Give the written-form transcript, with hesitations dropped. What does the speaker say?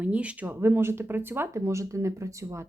Мені, що ви можете працювати, можете не працювати.